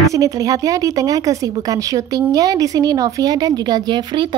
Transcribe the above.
Di sini terlihat ya di tengah kesibukan syutingnya, di sini Novia dan juga Jeffrey.